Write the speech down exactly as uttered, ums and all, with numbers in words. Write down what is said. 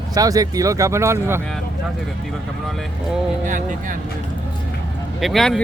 เช้าเซ็กตีรถกลับมานอนมา แม่นเช้าเสร็จตีรถกลับมานอนเลย โอ้ ติดงานติดงาน เห็นงาน.